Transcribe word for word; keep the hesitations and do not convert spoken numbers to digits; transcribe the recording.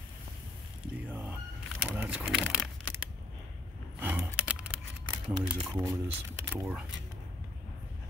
The, uh, oh, that's cool. Some of these are cool. Look at this Thor.